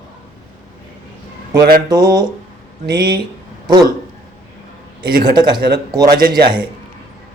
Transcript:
क्लोरॅन्टोनिप्रोल हे जे घटक असलेलं कोराजन जे आहे.